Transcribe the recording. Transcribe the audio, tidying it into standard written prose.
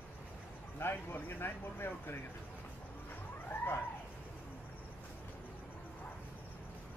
9 ball, ये 9 ball में out करेंगे पक्का है।